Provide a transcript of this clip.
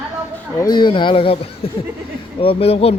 โอ้ ไม่มีปัญหาหรอกครับ โอ้ ไม่ต้องพ่น